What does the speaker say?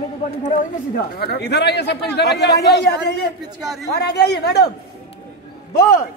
खड़ा होइए सीधा। इधर आइए सबको, इधर आइए, आगे आइए, आगे आइए, और आगे आइए मैडम। बस।